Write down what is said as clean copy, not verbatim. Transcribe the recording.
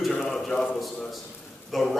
Amount of joblessness. The